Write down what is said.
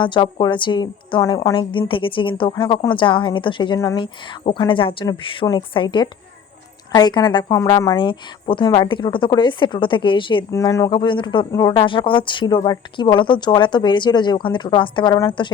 Job করেছি, তো অনেক অনেক দিন থেকেছি, কিন্তু ওখানে কখনো যাওয়া হয়নি। তো সেই জন্য আমি ওখানে যাওয়ার জন্য ভীষণ এক্সাইটেড। আর এখানে দেখো আমরা মানে প্রথমে বাড়ি থেকে টোটোতে করে এসেছি, টোটো থেকে এসে মানে নৌকা পর্যন্ত টোটোটা আসার কথা ছিল, বাট কি বলতো জল এত বেড়েছিল যে ওখান থেকে টোটো আসতে পারবে না। তো।